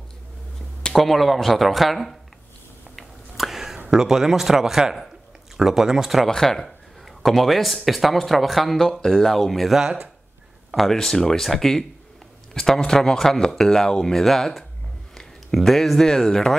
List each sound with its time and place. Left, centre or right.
0.9 s speech: centre
3.0 s a sound: centre
3.9 s speech: centre
6.2 s speech: centre
9.8 s speech: centre
10.9 s speech: centre